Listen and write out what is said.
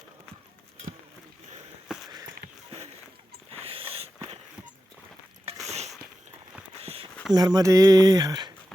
नर्मदे हर.